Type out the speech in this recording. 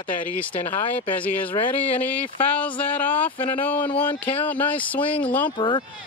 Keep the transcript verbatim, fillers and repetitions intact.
That Easton Hype as he is ready, and he fouls that off in an oh and one count. Nice swing, Lumper.